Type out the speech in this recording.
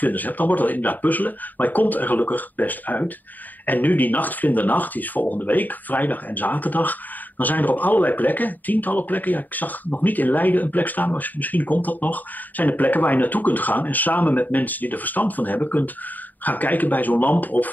Vlinders hebt, dan wordt dat inderdaad puzzelen, maar je komt er gelukkig best uit. En nu die nachtvlindernacht, die is volgende week, vrijdag en zaterdag. Dan zijn er op allerlei plekken, tientallen plekken, ja, ik zag nog niet in Leiden een plek staan, maar misschien komt dat nog. Zijn er plekken waar je naartoe kunt gaan en samen met mensen die er verstand van hebben, kunt gaan kijken bij zo'n lamp of